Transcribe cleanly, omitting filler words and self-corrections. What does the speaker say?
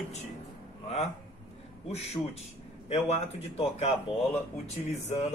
Chute, não é? O chute é o ato de tocar a bola utilizando